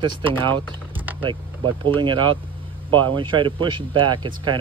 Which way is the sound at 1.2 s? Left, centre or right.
Centre.